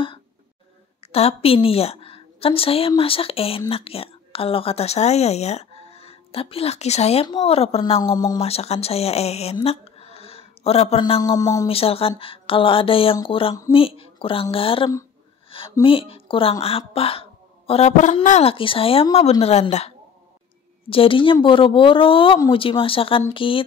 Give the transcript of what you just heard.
Tapi nih ya, kan saya masak enak ya, kalau kata saya ya. Tapi laki saya mau orang pernah ngomong masakan saya enak. Orang pernah ngomong misalkan kalau ada yang kurang, Mi, kurang garam, Mi, kurang apa. Orang pernah laki saya mah beneran dah. Jadinya boro-boro muji masakan kita.